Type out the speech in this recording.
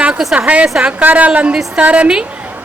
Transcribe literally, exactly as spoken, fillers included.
నాకు సహాయ సహకారాలు అందిస్తారని.